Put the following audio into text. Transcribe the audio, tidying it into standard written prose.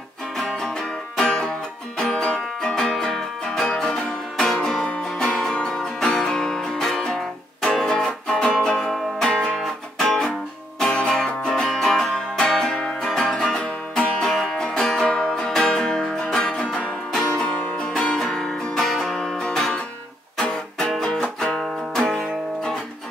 (no speech)